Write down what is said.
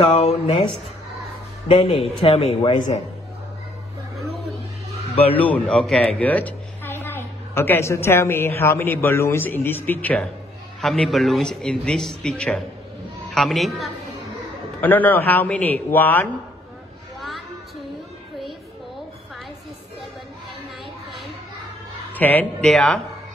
So next, Danny, tell me, what is it? Balloon. Balloon. Okay, good. Hi, hi. Okay, so tell me how many balloons in this picture? How many balloons in this picture? How many? Oh, no, how many? One. 1, 2, 3, 4, 5, 6, 7, 8, 9, 10. 10. They are?